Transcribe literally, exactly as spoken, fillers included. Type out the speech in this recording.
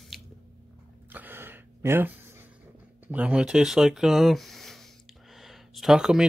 Yeah, definitely tastes like uh, it's taco meat.